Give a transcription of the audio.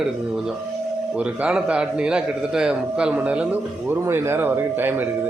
எடுக்குது கொஞ்சம். ஒரு காணத்தை ஆட்டினீங்கன்னா கிட்டத்தட்ட 3/4 மணி நேரம்லேருந்து 1 மணி நேரம் வரைக்கும் டைம் எடுக்குது.